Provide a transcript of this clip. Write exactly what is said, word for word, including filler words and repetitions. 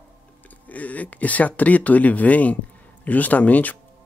Esse atrito ele vem justamente